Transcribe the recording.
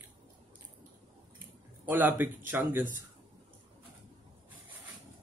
Hola, Big Chungus.